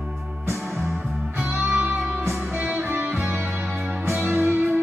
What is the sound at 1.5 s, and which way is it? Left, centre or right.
Music, right.